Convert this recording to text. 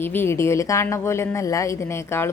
ഈ വീഡിയോയിൽ കാണുന്ന പോലെയൊന്നല്ല, ഇതിനേക്കാൾ.